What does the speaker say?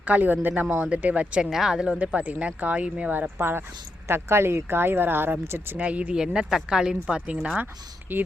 தக்காளி வந்து நம்ம வந்துட்டு வச்சேங்க. அதில் வந்து பார்த்திங்கன்னா காயுமே வர தக்காளி காய் வர ஆரம்பிச்சிருச்சுங்க. இது என்ன தக்காளின்னு பார்த்தீங்கன்னா, இது.